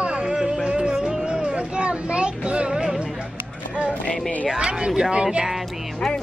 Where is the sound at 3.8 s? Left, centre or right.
Right.